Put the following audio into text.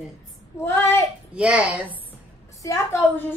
What? Yes. See, I thought it was just.